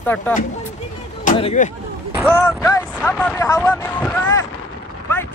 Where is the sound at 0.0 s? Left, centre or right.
Centre.